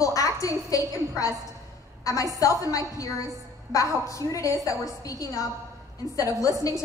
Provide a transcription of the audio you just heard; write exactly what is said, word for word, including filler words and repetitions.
Acting fake impressed at myself and my peers about how cute it is that we're speaking up instead of listening to.